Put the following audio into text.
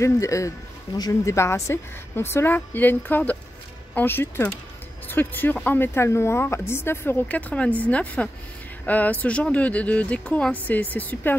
Dont je vais me débarrasser. Donc cela, il a une corde en jute, structure en métal noir, 19,99 €. Ce genre de déco, hein, c'est super.